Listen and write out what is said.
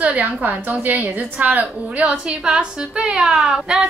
这两款中间也是差了5、6、7、8、10倍啊。那。